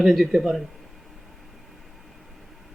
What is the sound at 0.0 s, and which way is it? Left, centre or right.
Speech, centre.